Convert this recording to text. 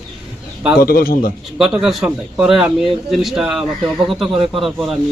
গতকাল সন্ধ্যা? গতকাল সন্ধ্যায়। পরে আমি জিনিসটা আমাকে অবগত করার পর আমি।